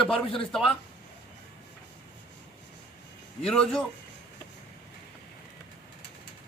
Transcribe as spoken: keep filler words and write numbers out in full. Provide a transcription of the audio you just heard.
Permission ఇస్తావా? ఈరోజు?